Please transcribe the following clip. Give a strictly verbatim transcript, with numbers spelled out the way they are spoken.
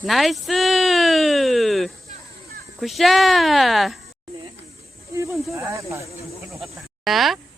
Nice! Good shot! 일 번 저 자.